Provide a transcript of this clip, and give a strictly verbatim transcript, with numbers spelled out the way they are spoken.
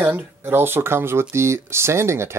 And it also comes with the sanding attachment.